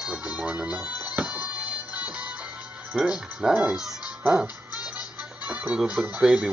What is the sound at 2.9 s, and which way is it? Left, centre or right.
Speech, centre.